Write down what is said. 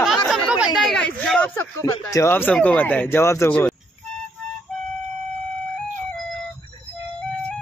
सबको पता है गाइस, जवाब सबको पता है। जवाब सबको पता है, जवाब सबको।